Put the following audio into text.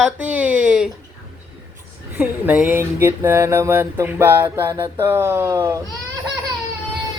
Ate. Naiinggit na naman tong bata na to.